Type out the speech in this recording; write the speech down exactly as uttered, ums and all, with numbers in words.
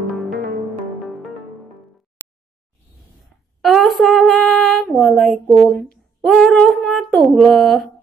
Assalamualaikum warahmatullahi.